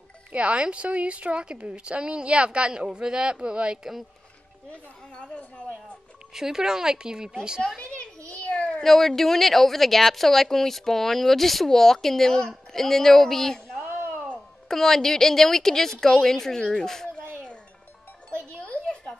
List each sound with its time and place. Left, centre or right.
0.3 s a woman's voice: right
5.1 s a woman's voice: left
6.3 s speech: centre
7.8 s children playing: left
8.8 s speech: centre
13.7 s a sound: right
14.7 s a woman's voice: centre